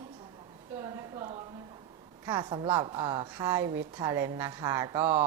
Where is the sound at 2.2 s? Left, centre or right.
Centre.